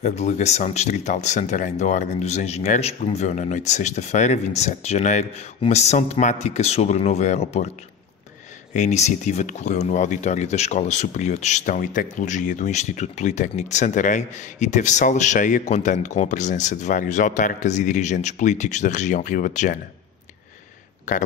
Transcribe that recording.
A Delegação Distrital de Santarém da Ordem dos Engenheiros promoveu na noite de sexta-feira, 27 de janeiro, uma sessão temática sobre o novo aeroporto. A iniciativa decorreu no auditório da Escola Superior de Gestão e Tecnologia do Instituto Politécnico de Santarém e teve sala cheia, contando com a presença de vários autarcas e dirigentes políticos da região ribatejana.